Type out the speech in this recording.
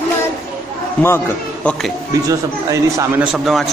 મગ. Okay, બીજો શબ્દ, એની સામેનો શબ્દ વાંચો.